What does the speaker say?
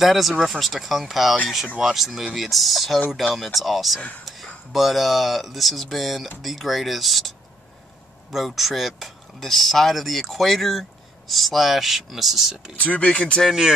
That is a reference to Kung Pow. You should watch the movie. It's so dumb, it's awesome. But this has been the greatest road trip this side of the equator slash Mississippi. To be continued.